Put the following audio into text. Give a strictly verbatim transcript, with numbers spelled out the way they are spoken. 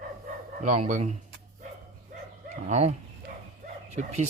ลองเบิง เอา ชุดพิ